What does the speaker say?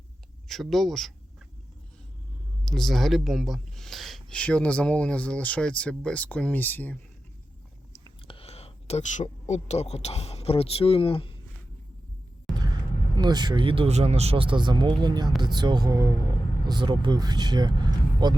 Чудово ж. Взагалі бомба. Ще одне замовлення залишається без комісії. Так що отак от працюємо. Ну що, їду вже на шосте замовлення. До цього зробив ще одне.